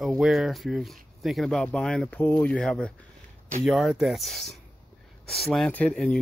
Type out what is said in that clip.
Aware if you're thinking about buying a pool, you have a yard that's slanted and you